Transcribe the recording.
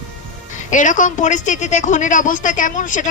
এরকম পরিস্থিতিতে খনির অবস্থা কেমন সেটা।